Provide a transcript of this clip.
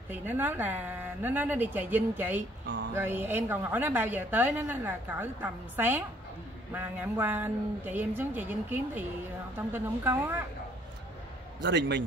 Thì nó nói là nó đi Trà Vinh chị. Rồi em còn hỏi nó bao giờ tới, nó nói là cỡ tầm sáng. Mà ngày hôm qua anh chị em xuống Trà Vinh kiếm thì thông tin không có. Gia đình mình.